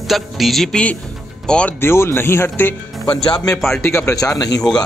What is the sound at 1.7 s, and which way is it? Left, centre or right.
A man's voice, left.